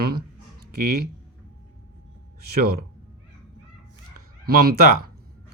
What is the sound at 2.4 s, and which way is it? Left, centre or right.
Speech, right.